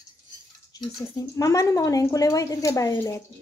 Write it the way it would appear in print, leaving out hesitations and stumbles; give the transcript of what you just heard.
Jesus name. Mama, ano mauna yung kulay white and violet?